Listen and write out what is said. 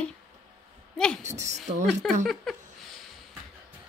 Tutta storta.